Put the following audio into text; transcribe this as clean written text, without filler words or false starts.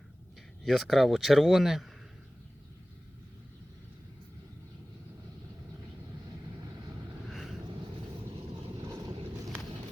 Яскраво червоне.